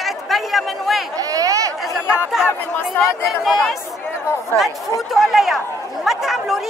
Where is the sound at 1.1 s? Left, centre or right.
Right.